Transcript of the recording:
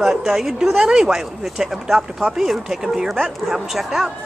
But you'd do that anyway. You would adopt a puppy, you would take him to your vet and have him checked out.